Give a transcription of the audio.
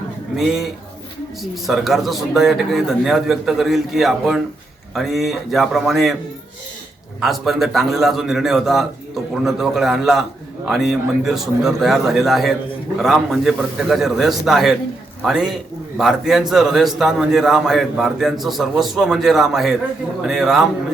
मी सरकारचं सुद्धा या ठिकाणी धन्यवाद व्यक्त करील की आपण आणि ज्याप्रमाणे आजपर्यंत टांगलेला जो निर्णय होता तो पूर्णत्वाकडे आणला आणि मंदिर सुंदर तयार झालेलं आहे. राम म्हणजे प्रत्येकाचे हृदयस्थ आहेत आणि भारतीयांचं हृदयस्थान म्हणजे राम आहेत. भारतीयांचं सर्वस्व म्हणजे राम आहेत आणि राम.